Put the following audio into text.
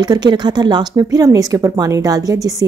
करके रखा था। लास्ट में फिर हमने इसके ऊपर पानी डाल दिया, जिससे।